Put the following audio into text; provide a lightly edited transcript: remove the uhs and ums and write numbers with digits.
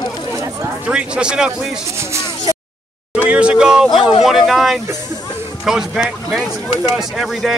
Three, listen up, please. 2 years ago, we were 1-9. Coach Vance is with us every day.